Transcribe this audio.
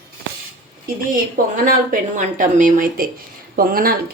ఇది పొంగనాల పెనుము అంటాం మేమైతే. పొంగనాలకి.